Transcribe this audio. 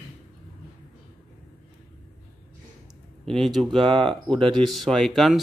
Ini juga udah disesuaikan.